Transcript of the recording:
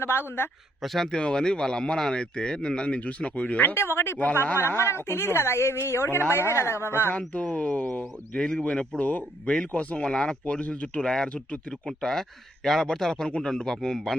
బాగుందా? ప్రశాంత్ ఏమో కానీ వాళ్ళ అమ్మ నాన్న అయితే నిన్న నేను చూసిన ఒక వీడియో. అంటే ఒకటి ఇప్పుడు పాపం వాళ్ళ వాళ్ళ నాన్న అమ్మ నాన్నకు తెలియదు కదా ఏమి, ఎవరికైనా భయమే కదా బాబా. ప్రశాంత్ జైలుకి పోయినప్పుడు బెయిల్ కోసం వాళ్ళ నాన్న పోలీసుల చుట్టూ లాయర్ చుట్టూ తిరుక్కుంటా ఏడ పడితే అలా పనుకుంటాడు పాపం.